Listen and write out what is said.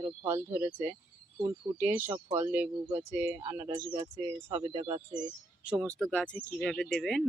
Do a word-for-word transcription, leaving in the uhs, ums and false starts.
ফল ধরেছে, ফুল ফুটে সব ফল, লেবু গাছে, আনারস গাছে, সবেদা গাছে, সমস্ত গাছে কিভাবে দেবেন।